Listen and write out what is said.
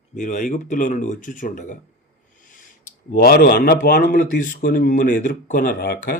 మీరు ఐగుప్తులో నుండి వచ్చుచుండగా వారు అన్నపానములు తీసుకొని మిమ్మల్ని ఎదుర్కొన రాక.